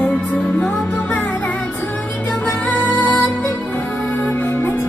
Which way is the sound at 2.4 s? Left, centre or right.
Left.